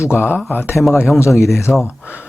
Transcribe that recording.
테마가 형성이 돼서.